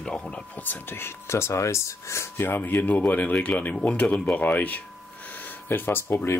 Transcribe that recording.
Auch hundertprozentig. Das heißt, wir haben hier nur bei den Reglern im unteren Bereich etwas Probleme.